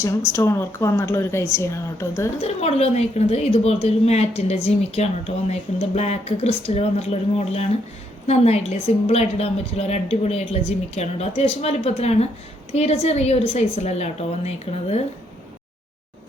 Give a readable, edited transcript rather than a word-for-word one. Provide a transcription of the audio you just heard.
Stone work വന്നിട്ടുള്ള ഒരു കൈ ചെയിനാണ് കേട്ടോ ഇത്. ഇതൊരു മോഡൽ വന്നേക്കുന്നത് ഇതുപോലത്തെ ഒരു മാറ്റിന്റെ ജിമിക്കാണ് കേട്ടോ വന്നേക്കുന്നത്. ബ്ലാക്ക് ക്രിസ്റ്റൽ വന്നിട്ടുള്ള ഒരു മോഡലാണ്. നന്നായിട്ടില്ലേ, സിമ്പിളായിട്ട് ഇടാൻ പറ്റുള്ള ഒരു അടിപൊളിയായിട്ടുള്ള ജിമിക്കാണ് കേട്ടോ. അത്യാവശ്യം വലിപ്പത്തിലാണ്, തീരെ ചെറിയ ഒരു സൈസിലല്ല കേട്ടോ വന്നേക്കണത്.